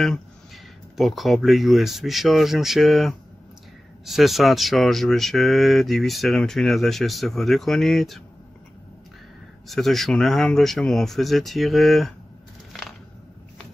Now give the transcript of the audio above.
با کابل USB شارژ می‌شه. 3 ساعت شارژ بشه 200 دقیقه می‌تونید ازش استفاده کنید. سه تا شونه همراهش، محافظ تیغه.